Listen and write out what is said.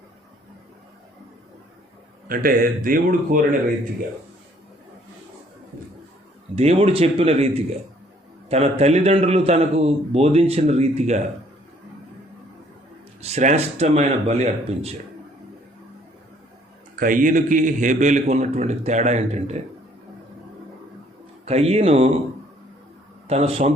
అంటే దేవుడు కోరిన రీతిగా, దేవుడు చెప్పిన రీతిగా, తన తల్లిదండ్రులు తనకు బోధించిన రీతిగా శ్రేష్టమైన బలి అర్పించాడు. కయీనుకి హేబేలుకి ఉన్నటువంటి తేడా ఏంటంటే, కయీను తన సొంత